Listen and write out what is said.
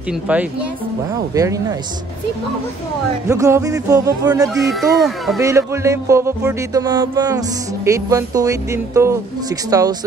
15.5. Yes. Wow, very nice. Si Pova 4. Lo, grabe, may Pova 4 na dito. Available na yung Pova 4 dito, mga pangs. 8128 din to. 6,000.